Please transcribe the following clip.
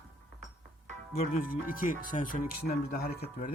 Gördüğünüz gibi iki sensörün ikisinden birden hareket verdi.